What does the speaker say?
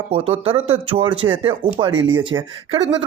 આપો તો તરત જ છોડ છે તે ઉપાડી લે છે. ખેડૂત મિત્રો.